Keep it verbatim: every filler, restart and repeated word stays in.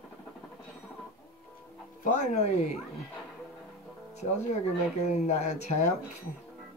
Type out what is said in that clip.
Finally! Told you I could make it in that attempt.